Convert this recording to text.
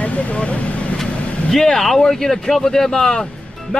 Yeah, I want to get a couple of them.